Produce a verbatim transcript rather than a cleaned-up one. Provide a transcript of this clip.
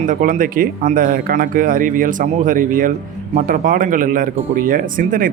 அந்த குழந்தைக்கு அந்த கணக்கு, அறிவியல், சமூக அறிவியல், மற்ற பாடங்களில் இருக்கக்கூடிய சிந்தனை.